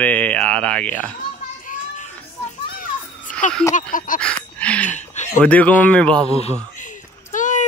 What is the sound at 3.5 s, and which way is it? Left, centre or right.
Speech, centre.